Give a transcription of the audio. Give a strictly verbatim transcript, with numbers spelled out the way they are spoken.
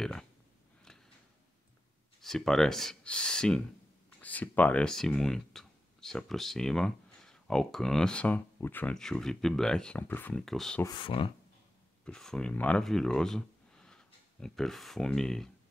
Se parece? Sim, se parece muito. Se aproxima, alcança o vinte e dois V I P Black, é um perfume que eu sou fã, perfume maravilhoso, um perfume.